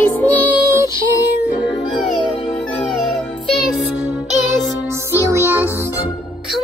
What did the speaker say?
Need him. This is serious. Come.